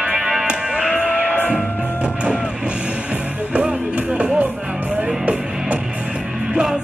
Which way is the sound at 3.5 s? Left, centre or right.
Right.